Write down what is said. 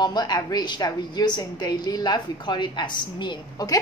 Normal average that we use in daily life, we call it as mean. Okay.